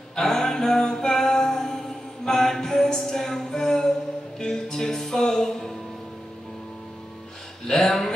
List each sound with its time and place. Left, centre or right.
0.1 s music: centre
7.6 s speech: centre